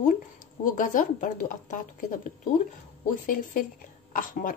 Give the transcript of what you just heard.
وجزر برضو قطعته كده بالطول، وفلفل أحمر.